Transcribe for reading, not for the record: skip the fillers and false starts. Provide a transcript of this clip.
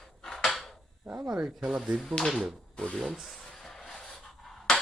আমার এই খেলা দেখবো কেমনে অডিয়েন্স?